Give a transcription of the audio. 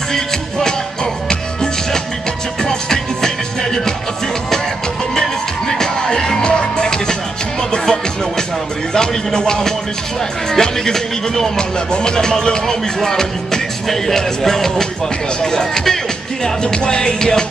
See Tupac, who shot me, but your punks didn't finish. Now you're about to feel the wrath of a menace. Nigga, I hit 'em up. Check this out. You motherfuckers know what time it is. I don't even know why I'm on this track. Y'all niggas ain't even on my level. I'ma let my little homies ride on you bitch made ass bad boy. Fuck up, yeah. Feel. Get out the way, yo.